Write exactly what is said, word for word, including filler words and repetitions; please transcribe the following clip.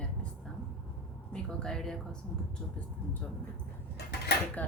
నేర్పిస్తాం. మీకు ఒక ఐడియా కోసం బుక్ చూపిస్తాను చూడండి. రికార్డ్.